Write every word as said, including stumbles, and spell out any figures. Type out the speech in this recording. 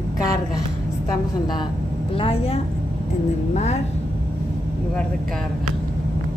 Carga. Estamos en la playa, en el mar, lugar de carga.